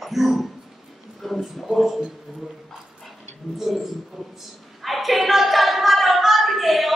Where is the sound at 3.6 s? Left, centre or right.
Centre.